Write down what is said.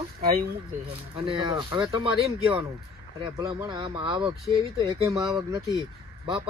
હા, એ મૂકી દઈશ હમણાં. અને હવે તમારે એમ કહેવાનું, અરે ભલા માણા, આમાં આવક છે એવી તો એકેયમાં આવક નથી બાપા.